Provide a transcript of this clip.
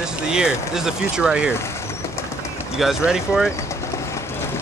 This is the year. This is the future right here. You guys ready for it?